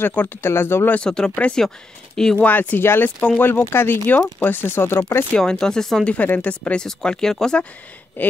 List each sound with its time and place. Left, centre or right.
0.0 s speech: left
1.0 s speech: centre
2.3 s a woman's voice: left
5.3 s speech: centre
6.1 s a woman's voice: left
8.2 s speech: left